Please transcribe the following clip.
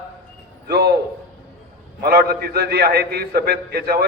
जो मला वाटतं तिचं जी आहे ती सफेद याच्यावर.